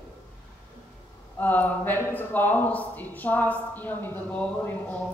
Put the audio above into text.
Veliku zahvalnost i čast imam i da govorim o